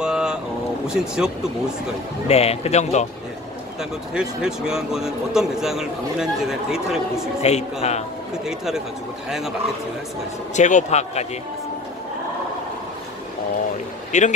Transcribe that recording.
오신 지역도 모을 수가 있고요. 네, 그 정도. 예. 그다음에 제일 중요한 거는 어떤 매장을 방문했는지에 대한 데이터를 볼 수 있으니까 데이터. 그 데이터를 가지고 다양한 마케팅을 할 수가 있어요. 재고 파악까지. 이런.